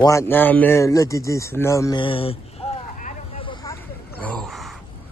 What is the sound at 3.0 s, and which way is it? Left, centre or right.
Vehicle, centre.